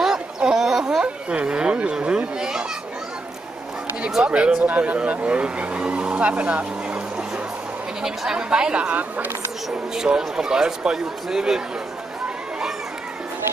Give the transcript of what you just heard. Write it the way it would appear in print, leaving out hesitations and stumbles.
Nee, die Gurken hängen zueinander. Total für den Arsch. Wenn die nämlich Langeweile haben, machen sie schon So, kommt alles bei YouTube hier.